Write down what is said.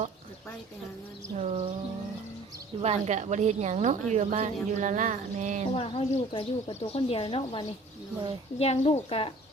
อยากไปไปหาเงิน โอ้อยู่บ้านก็บ่ได้เฮ็ดหยังเนาะอยู่บ้านอยู่ละล่าแม่น เพราะว่าเฮาอยู่ก็อยู่กับตัวคนเดียวเนาะบัดนี้ โดย อีกอย่างลูกก็